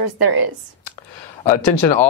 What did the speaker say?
There is. Attention all.